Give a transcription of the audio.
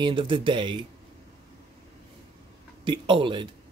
End of the day, the OLED.